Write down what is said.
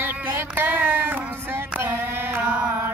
के।